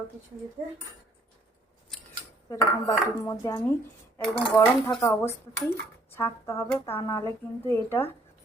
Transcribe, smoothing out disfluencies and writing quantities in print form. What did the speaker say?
কিছু যেতে সেরকম বাটির মধ্যে আমি একদম গরম থাকা অবস্থাতেই ছাঁকতে হবে, তা নাহলে কিন্তু এটা।